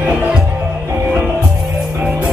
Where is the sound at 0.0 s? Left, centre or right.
Right.